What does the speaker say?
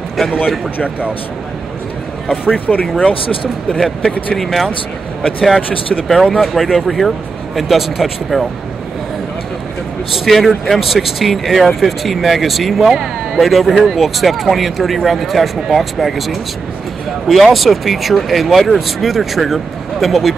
And the lighter projectiles. A free-floating rail system that had Picatinny mounts attaches to the barrel nut right over here and doesn't touch the barrel. Standard M16 AR-15 magazine well right over here will accept 20 and 30 round detachable box magazines. We also feature a lighter and smoother trigger than what we